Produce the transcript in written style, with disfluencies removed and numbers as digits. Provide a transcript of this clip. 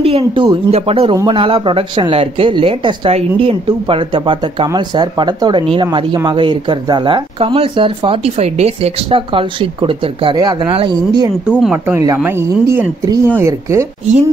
Indian 2 இந்த படம் ரொம்ப நாளாக ப்ரொடக்ஷனில் இருக்குது. லேட்டஸ்ட்டாக இந்தியன் 2 படத்தை பார்த்த கமல் சார் படத்தோட நீளம் அதிகமாக இருக்கிறதால Kamal sir 45 days extra call sheet கொடுத்துருக்காரு. அதனால இந்தியன் 2 மட்டும் இல்லாமல் இந்தியன் 3யும் இருக்குது.